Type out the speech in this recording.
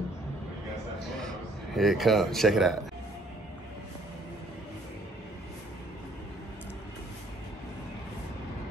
Here it comes. Check it out.